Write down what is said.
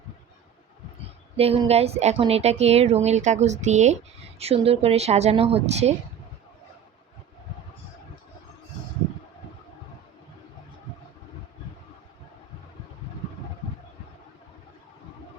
দেখুন গাইস, এখন এটাকে রঙিন কাগজ দিয়ে সুন্দর করে সাজানো হচ্ছে।